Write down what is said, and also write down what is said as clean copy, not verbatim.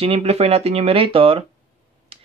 Sinimplify natin numerator.